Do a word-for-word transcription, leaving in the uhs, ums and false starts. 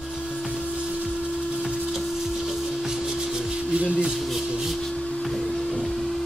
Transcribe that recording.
Even these little things.